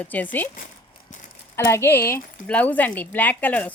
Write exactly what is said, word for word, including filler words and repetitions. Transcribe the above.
వచ్చేసి. అలాగే బ్లౌజ్ అండి, బ్లాక్ కలర్.